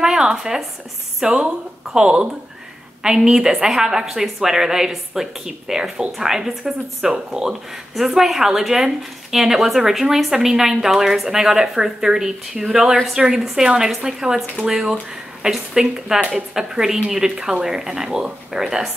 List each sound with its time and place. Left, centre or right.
0.0 s a woman's voice: centre